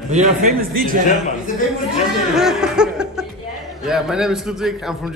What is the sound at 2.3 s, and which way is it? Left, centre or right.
A man's voice, centre.